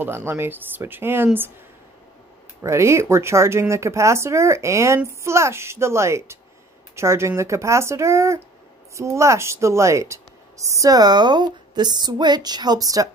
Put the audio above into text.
Hold on, let me switch hands. Ready? We're charging the capacitor and flash the light. Charging the capacitor, flash the light. So the switch helps to